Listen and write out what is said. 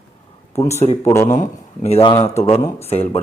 புன்சிரிப்புடனும் நிதானத்துடனும் செயல்படுங்கள்.